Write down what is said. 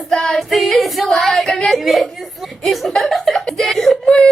Ставь ты лайк, коммент, и здесь мы.